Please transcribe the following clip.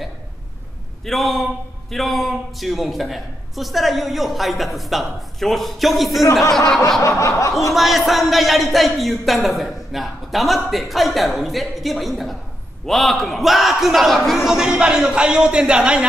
ティローンティローン。注文来たね。そしたらいよいよ配達スタートです。拒否。拒否すんな。お前さんがやりたいって言ったんだぜ。なあ、黙って書いてあるお店行けばいいんだから。ワークマン。ワークマンはフードデリバリーの対応店ではないな。